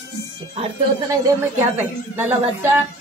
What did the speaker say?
அடுத்த வருஷம் நான் இதே மாதிரி கேட்பேன், நல்லா வச்சா.